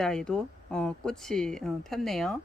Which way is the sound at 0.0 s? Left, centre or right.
Centre.